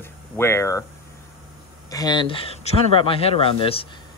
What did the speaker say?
Wear. And I'm trying to wrap my head around this.